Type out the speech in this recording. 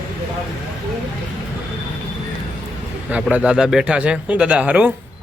આપણા દાદા બેઠા છે. હું દાદા હારું?